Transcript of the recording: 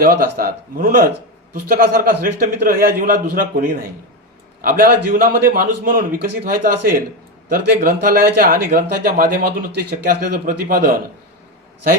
देवात असतात. म्हणूनच पुस्तकासारखा श्रेष्ठ मित्र या जीवनात दुसरा कोणी नाही. आपल्याला जीवनामध्ये माणूस म्हणून विकसित व्हायचं असेल तर ते ग्रंथालयाच्या आणि ग्रंथाच्या माध्यमातूनच ते शक्य असल्याचं प्रतिपादन.